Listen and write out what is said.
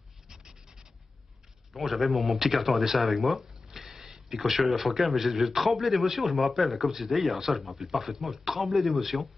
Bon, j'avais mon petit carton à dessin avec moi. Puis quand je suis allé à Franquin, mais j'ai tremblé d'émotion, je me rappelle, comme c'était hier, ça je me rappelle parfaitement, je tremblais d'émotion.